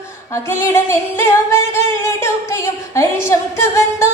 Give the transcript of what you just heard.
അകലിടം നിന്റെ അമൽകൾ എടുക്കയും അരിശം കവന്തോ.